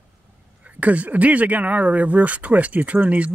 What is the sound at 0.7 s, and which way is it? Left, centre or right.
Speech, right.